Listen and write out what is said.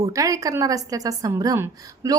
घोटाळे करणार असल्याचा संभ्रम.